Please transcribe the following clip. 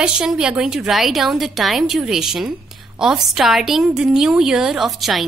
Question, we are going to write down the time duration of starting the new year of China.